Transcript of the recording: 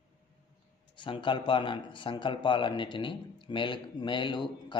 సంకల్పాలన్నిటినీ మేలు.